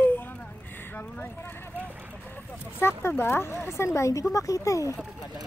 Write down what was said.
Sakto ba? Asan ba? Hindi ko makita eh.